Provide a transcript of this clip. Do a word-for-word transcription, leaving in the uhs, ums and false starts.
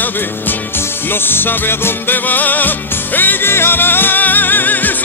No sabe a dónde va y guíale.